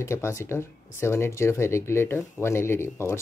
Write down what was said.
Capacitor, 7805 regulator, 1 LED power.